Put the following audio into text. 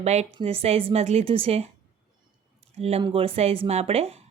બાઇટની સાઇઝમાં જ લીધું છે. લંબગોળ સાઇઝમાં આપણે.